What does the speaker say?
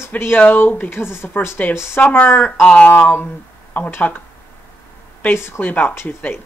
Video, because it's the first day of summer, I want to talk basically about two things.